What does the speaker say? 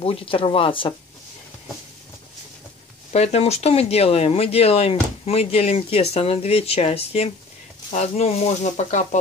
Будет рваться. Поэтому что мы делаем? Мы делим тесто на две части. Одну можно пока